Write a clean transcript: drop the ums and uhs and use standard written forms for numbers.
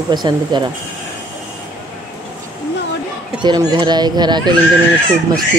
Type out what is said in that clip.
पसंद करा। फिर हम घर आए, घर आकर इन दोनों ने खूब मस्ती।